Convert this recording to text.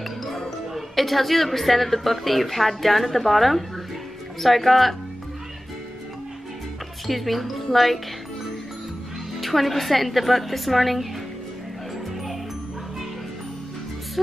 It tells you the percent of the book that you've had done at the bottom. So I got, excuse me, like 20% in the book this morning.